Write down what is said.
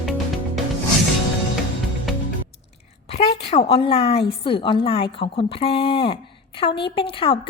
แพร่ข่าวออนไลน์ สื่อออนไลน์ของคนแพร่ ข่าวนี้เป็นข่าว